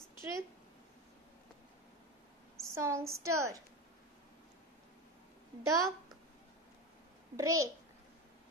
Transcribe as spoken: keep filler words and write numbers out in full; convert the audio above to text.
Strip, songster, duck, drake.